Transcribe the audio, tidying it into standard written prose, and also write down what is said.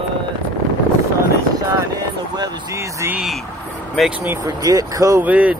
Sun is shining, the weather's easy. Makes me forget COVID.